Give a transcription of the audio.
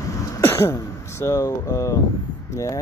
So, yeah.